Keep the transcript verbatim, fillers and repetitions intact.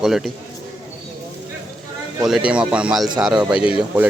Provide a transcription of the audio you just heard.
Quality ક્વોલિટીમાં પણ માલ સારો ભાઈ, જોઈ લો ક્વોલિટી.